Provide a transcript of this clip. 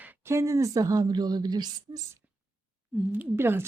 Kendiniz de hamile olabilirsiniz. Birazcık.